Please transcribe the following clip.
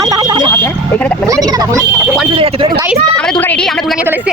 এখানে কনফিউজ হয়ে যাচ্ছে। গাইস, আমাদের দুর্গা রেডি, আমরা দুর্গা নিয়ে চলে এসেছি।